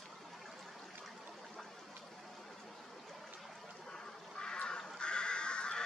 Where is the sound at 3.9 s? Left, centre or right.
Left.